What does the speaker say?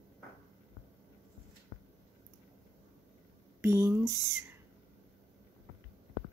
Beans.